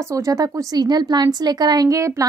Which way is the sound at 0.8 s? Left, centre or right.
Right.